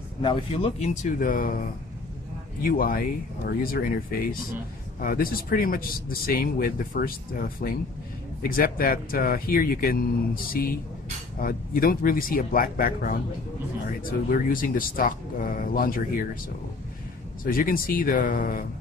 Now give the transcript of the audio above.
Now, if you look into the UI or user interface, this is pretty much the same with the first Flyme, except that here you can see you don't really see a black background. All right, so we're using the stock launcher here. So as you can see, the